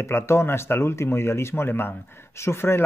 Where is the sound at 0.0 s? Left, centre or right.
Left.